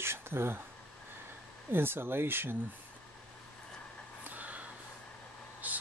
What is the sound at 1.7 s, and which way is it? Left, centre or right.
Speech, right.